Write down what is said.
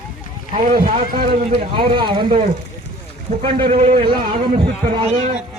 ಅವರ ಸಹಕಾರದೊಂದಿಗೆ ಅವರ ಒಂದು ಮುಖಂಡರುಗಳು ಎಲ್ಲ ಆಗಮಿಸುತ್ತಾರೆ.